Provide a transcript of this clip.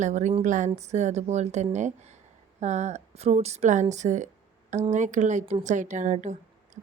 Flowering plants, അതുപോലെ തന്നെ fruits plants, അങ്ങനെയൊക്കെയുള്ള ഐറ്റംസ് ആയിട്ടാണ് കേട്ടോ.